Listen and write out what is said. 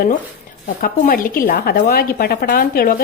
ಕಪ್ಪು ಮಾಡಲಿಕ್ಕಿಲ್ಲ, ಹದವಾಗಿ ಪಟಪಟ ಅಂತ ಹೇಳುವಾಗ.